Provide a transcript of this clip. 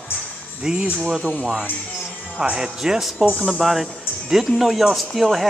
These were the ones. I had just spoken about it. Didn't know y'all still had.